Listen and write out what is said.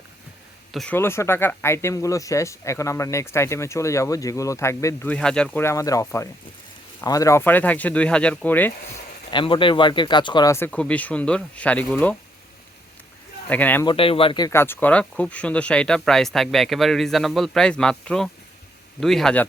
তো 1600 টাকার আইটেমগুলো শেষ। এখন আমরা নেক্সট আইটেমে চলে যাব, যেগুলো থাকবে 2000 করে আমাদের অফারে। আমাদের অফারে থাকছে 2000 করে। এমব্রয়ডারি ওয়ার্কের কাজ করা আছে, খুবই সুন্দর শাড়িগুলো। দেখেন, এমব্রয়ডারি ওয়ার্কের কাজ করা খুব সুন্দর শাড়িটা। প্রাইস থাকবে একেবারে রিজনেবল প্রাইস, মাত্র 2000।